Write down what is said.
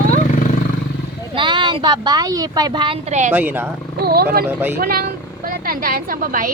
Nan, babae, 500. Bayi na? Oo, Paano ba, bayi? Unang palatandaan sa babae.